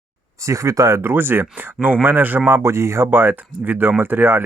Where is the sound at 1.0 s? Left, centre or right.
Right.